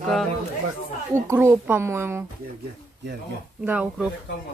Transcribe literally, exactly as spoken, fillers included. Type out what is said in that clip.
Укроп, по-моему. Да, укроп.